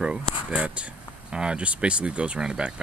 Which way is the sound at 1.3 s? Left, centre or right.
Right.